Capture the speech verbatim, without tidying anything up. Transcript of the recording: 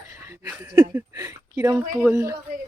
কিরম ফুল।